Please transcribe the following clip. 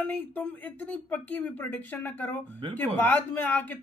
नहीं, तुम इतनी पक्की भी प्रेडिक्शन ना करो कि बाद में आके।